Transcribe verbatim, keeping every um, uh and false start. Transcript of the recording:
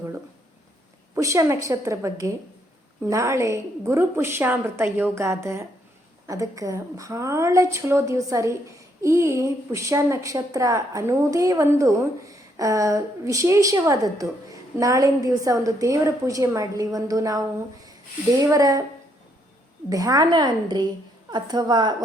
ಪುಷ್ಯ ನಕ್ಷತ್ರ ಬಗ್ಗೆ ನಾಳೆ ಗುರು ಪುಷ್ಯಾಮೃತ ಯೋಗ ಅದ. ಅದಕ್ಕೆ ಭಾಳ ಚಲೋ ದಿವಸ ರೀ. ಈ ಪುಷ್ಯ ನಕ್ಷತ್ರ ಅನ್ನೋದೇ ಒಂದು ವಿಶೇಷವಾದದ್ದು. ನಾಳಿನ ದಿವಸ ಒಂದು ದೇವರ ಪೂಜೆ ಮಾಡಲಿ, ಒಂದು ನಾವು ದೇವರ ಧ್ಯಾನ ಅನ್ರಿ ಅಥವಾ.